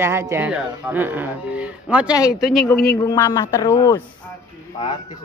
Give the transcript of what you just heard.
Aja. Iya, kalau Ngoceh itu nyinggung-nyinggung mamah terus. Partis.